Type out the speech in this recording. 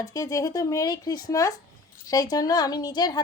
আজকে যেহেতু merry Christmas, সেই জন্য আমি নিজের হাতে।